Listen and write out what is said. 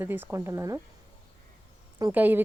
తీసుకుంటున్నాను. ఇంకా ఇవి.